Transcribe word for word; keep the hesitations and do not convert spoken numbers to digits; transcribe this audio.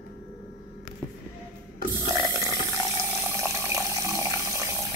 (no speech)